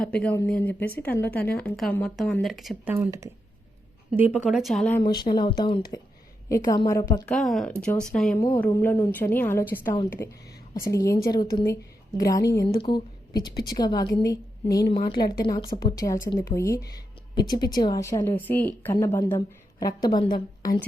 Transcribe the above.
హ్యాపీగా ఉంది అని చెప్పేసి తనలో తనే ఇంకా మొత్తం అందరికీ చెప్తా ఉంటుంది. దీప కూడా చాలా ఎమోషనల్ అవుతూ ఉంటుంది. ఇక మరోపక్క జ్యోత్స్న ఏమో రూమ్లో నుంచొని ఆలోచిస్తూ ఉంటుంది, అసలు ఏం జరుగుతుంది, గ్రాని ఎందుకు పిచ్చి పిచ్చిగా వాగింది, నేను మాట్లాడితే నాకు సపోర్ట్ చేయాల్సింది పోయి పిచ్చి పిచ్చి వేషాలు వేసి కన్నబంధం రక్తబంధం అని.